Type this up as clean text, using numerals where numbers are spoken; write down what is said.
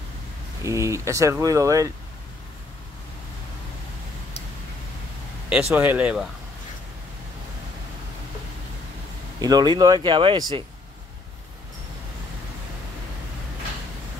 Y ese ruido de él, eso es el EVA. Y lo lindo es que a veces